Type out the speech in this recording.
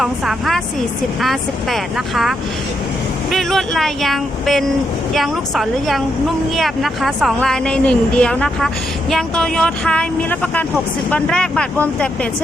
235 40 R18 นะคะ ด้วยลวดลายยางเป็นยางลูกศรหรือยางนุ่มเงียบนะคะ2ลายใน1เดียวนะคะยางโตโยไทยมีรับประกัน 60 วันแรกบัตรรวมแต่เปลี่ยน